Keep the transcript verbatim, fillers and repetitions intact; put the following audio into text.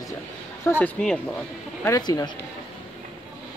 Šta se smiješ, bolan? A reci nešto.